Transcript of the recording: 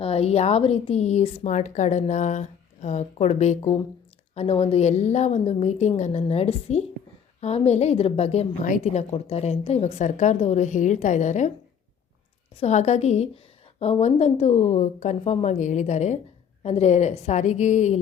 ಯಾವ ರೀತಿ ಈ ಸ್ಮಾರ್ಟ್ ಕಾರ್ಡನ್ನು ಕೊಡಬೇಕು ಅನ್ನೋ ಒಂದು ಎಲ್ಲ ಒಂದು ಮೀಟಿಂಗನ್ನು ನಡೆಸಿ ಆಮೇಲೆ ಇದ್ರ ಬಗ್ಗೆ ಮಾಹಿತಿನ ಕೊಡ್ತಾರೆ ಅಂತ ಇವಾಗ ಸರ್ಕಾರದವರು ಹೇಳ್ತಾ ಇದ್ದಾರೆ. ಸೊ ಹಾಗಾಗಿ ಒಂದಂತೂ ಕನ್ಫರ್ಮಾಗಿ ಹೇಳಿದ್ದಾರೆ, ಅಂದರೆ ಸಾರಿಗೆ.